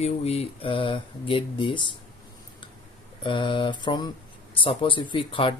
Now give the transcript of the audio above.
We get this from, suppose if we cut